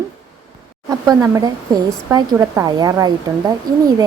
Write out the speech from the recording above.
അപ്പോൾ നമ്മുടെ face pack ഇവിടെ തയ്യാറായിട്ടുണ്ട്. ഇനി ഇത്